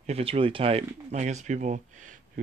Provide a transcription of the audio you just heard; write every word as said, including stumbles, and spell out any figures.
If it's really tight. I guess people who